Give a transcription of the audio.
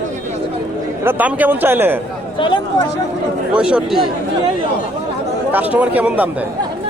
এটার দাম কেমন চাইলেন? 65। কাস্টমার কেমন দাম দেয়?